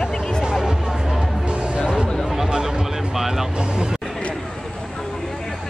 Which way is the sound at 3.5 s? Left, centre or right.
Right.